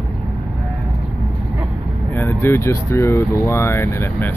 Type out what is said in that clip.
And the dude just threw the line and it messed.